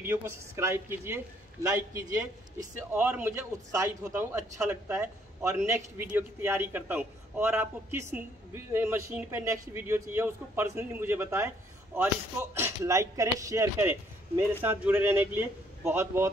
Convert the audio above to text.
Video को subscribe कीजिए, like कीजिए, इससे और मुझे उत्साहित होता हूँ, अच्छा लगता है और नेक्स्ट वीडियो की तैयारी करता हूँ। और आपको किस मशीन पे नेक्स्ट वीडियो चाहिए उसको पर्सनली मुझे बताएं और इसको लाइक करें, शेयर करें। मेरे साथ जुड़े रहने के लिए बहुत बहुत।